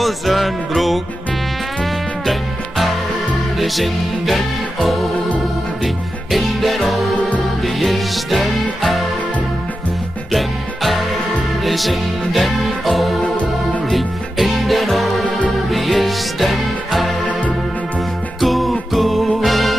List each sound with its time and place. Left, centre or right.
0.0 s music: centre
3.5 s music: centre
6.3 s music: centre
7.2 s music: left
7.6 s music: centre
10.3 s music: centre
18.4 s music: centre